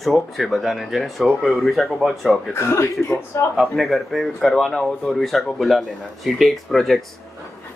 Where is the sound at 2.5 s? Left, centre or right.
Left.